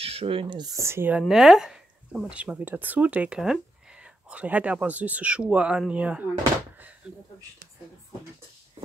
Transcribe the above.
Schön ist es hier, ne? Kann man dich mal wieder zudecken. Och, der hat aber süße Schuhe an hier. Und das habe ich dafür gefunden.